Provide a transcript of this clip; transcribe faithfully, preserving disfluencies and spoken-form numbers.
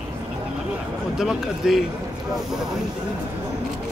قدامك قد إيه؟